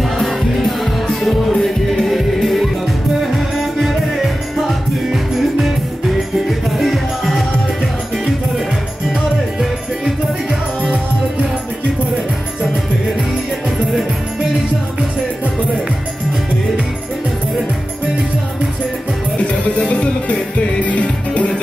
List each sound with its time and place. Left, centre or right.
0.0 s music: centre
9.1 s music: centre
19.9 s music: left